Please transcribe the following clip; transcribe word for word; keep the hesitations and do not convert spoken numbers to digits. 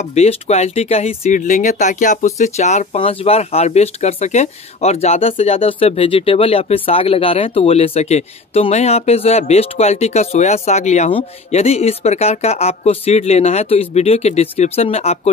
Best quality का ही seed लेंगे ताकि आप उससे चार पांच बार हार्वेस्ट कर सकें और ज़्यादा से ज़्यादा उससे वेजिटेबल या फिर साग लगा रहे हैं तो वो ले सके। तो मैं यहाँ पे जो है बेस्ट क्वालिटी का सोया साग लिया हूँ। यदि इस प्रकार का आपको सीड लेना है तो इस वीडियो के डिस्क्रिप्शन में आपको।